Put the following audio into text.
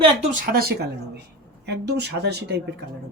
একদম সাদাসে কালার হবে, একদম সাদাসে টাইপের কালার হবে।